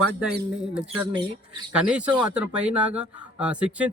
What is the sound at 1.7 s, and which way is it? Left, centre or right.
Speech, centre.